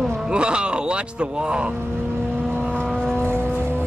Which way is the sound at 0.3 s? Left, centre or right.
Centre.